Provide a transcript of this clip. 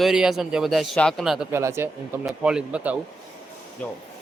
જોઈ રહ્યા છો ને તે બધા શાકના તપેલા છે. હું તમને ખોલીને બતાવું, જો.